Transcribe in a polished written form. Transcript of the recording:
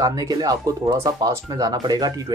जानने के लिए आपको थोड़ा सा पास्ट में जाना पड़ेगा। टी